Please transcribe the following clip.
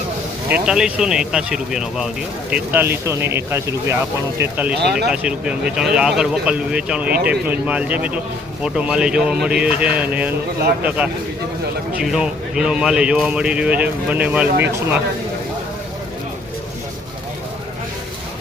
4381 રૂપિયાનો ભાવ થયો. 4381 રૂપિયા. આ પણ 4381 રૂપિયા વેચાણું છે. આગળ વકલ વેચાણું એ ટાઈપનો જ માલ છે મિત્રો. મોટો માલે જોવા મળી રહ્યો છે અને અમુક ટકા ઝીણો ઝીણો માલે જોવા મળી રહ્યો છે. બંને માલ મિક્સમાં.